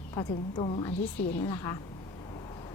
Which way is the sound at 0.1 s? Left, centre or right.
Centre.